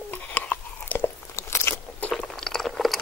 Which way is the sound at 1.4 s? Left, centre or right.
Left.